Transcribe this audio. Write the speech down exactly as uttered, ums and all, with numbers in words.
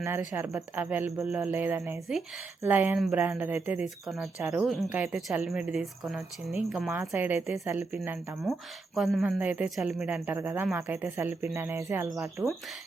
నన్నారి షర్బత్ అవైలబుల్లో లేదనేసి lion brand అయితే తీసుకొని వచ్చారు. ఇంకా అయితే చలిమిడి తీసుకొని వచ్చింది. ఇంకా మా సైడ్ అయితే సలిపిండి అంటాము, కొంతమంది అయితే చలిమిడి అంటారు కదా, మాకైతే సలిపిండి అనేసి అలవాటు.